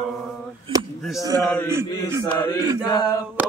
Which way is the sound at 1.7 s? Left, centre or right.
Centre.